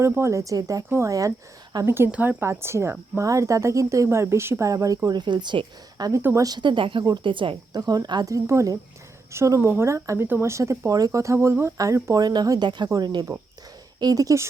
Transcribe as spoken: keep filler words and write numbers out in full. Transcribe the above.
বলে যে দেখো আয়ান, আমি কিন্তু আর পাচ্ছি না, মা আর দাদা কিন্তু এবার বেশি বাড়াবাড়ি করে ফেলছে, আমি তোমার সাথে দেখা করতে চাই। তখন আদ্রিত বলে, শোনো মোহনা, আমি তোমার সাথে পরে কথা বলবো, আর পরে না হয় দেখা করে নেব। এইদিকে।